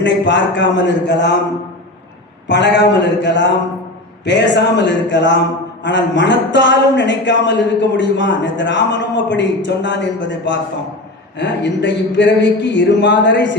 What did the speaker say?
பெண்ணை பார்க்காமல் இருக்கலாம், பழகாமல் இருக்கலாம், பேசாமல் இருக்கலாம், ஆனால் மனத்தாலும் நினைக்காமல் இருக்க முடியுமா? நேற்று ராமனும் அப்படி சொன்னான் என்பதை பார்த்தோம். இந்த இப்பிறவிக்கு இருமாதரை.